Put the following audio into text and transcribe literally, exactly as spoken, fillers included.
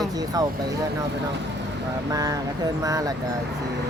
ที่เข้าไปเฮือนเฮาพี่น้องเอ่อมากระเทินมาแล้วก็สิ